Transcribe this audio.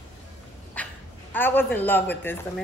I was in love with this.